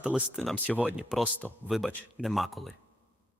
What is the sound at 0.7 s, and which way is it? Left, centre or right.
Speech, centre.